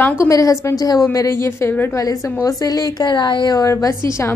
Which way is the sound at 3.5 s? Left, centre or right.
Left.